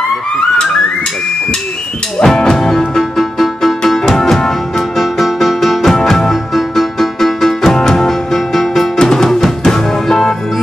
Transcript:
(no speech)